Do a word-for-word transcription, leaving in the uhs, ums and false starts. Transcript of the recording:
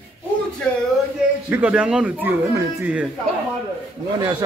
Uche onye. Biko bịa ṅụọnụ tii o, emere tii ihe. Ṅụọ ya.